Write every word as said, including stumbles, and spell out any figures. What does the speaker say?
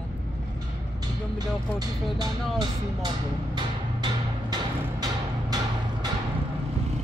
می‌گم بلا قوتی فعلا نه آرسی ما برو.